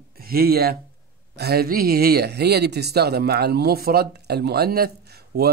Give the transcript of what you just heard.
هي. هذه هي، هي دي بتستخدم مع المفرد المؤنث.